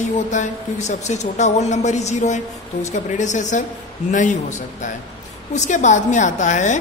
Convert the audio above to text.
होता है, क्योंकि सबसे छोटा होल नंबर ही जीरो है, तो उसका प्रेडेसेसर नहीं हो सकता है। उसके बाद में आता है।